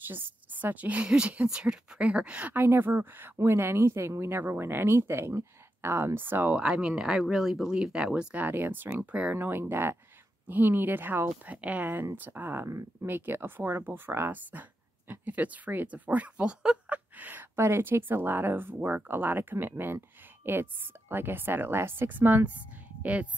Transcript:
Just such a huge answer to prayer. I never win anything. We never win anything. So, I mean, I really believe that was God answering prayer, knowing that he needed help and make it affordable for us. If it's free, it's affordable. But it takes a lot of work, a lot of commitment. It's, like I said, it lasts 6 months. It's